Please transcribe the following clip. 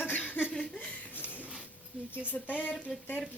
Які все терплять, терплять.